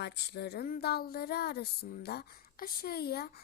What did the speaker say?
Ağaçların dalları arasında aşağıya.